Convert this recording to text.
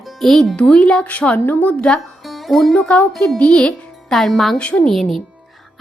এই 2 লাখ স্বর্ণমুদ্রা অন্য কাউকে দিয়ে তার মাংস নিয়ে নিন।